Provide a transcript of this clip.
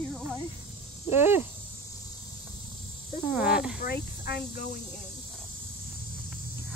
Your life. This log breaks, I'm going in.